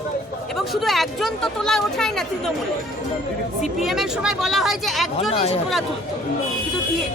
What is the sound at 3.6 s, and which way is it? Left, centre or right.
Speech, centre.